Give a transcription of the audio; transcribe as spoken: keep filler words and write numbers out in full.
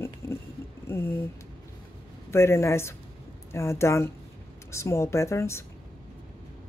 Very nice uh, done small patterns.